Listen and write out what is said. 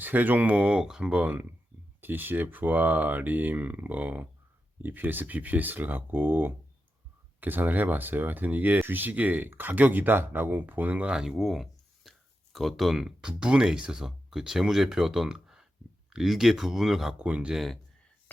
세 종목 한번 DCF와 RIM, 뭐 EPS, BPS를 갖고 계산을 해봤어요. 하여튼 이게 주식의 가격이다라고 보는 건 아니고 그 어떤 부분에 있어서 그 재무제표 어떤 일개 부분을 갖고 이제.